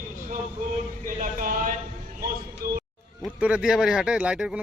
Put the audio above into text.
300 foot এলাকায় মস্তুল। উত্তরে দিয়াবাড়ি হাটে লাইটের কোনো।